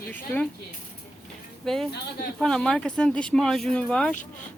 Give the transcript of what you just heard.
Düştü. Ve Ipana markasının diş macunu var.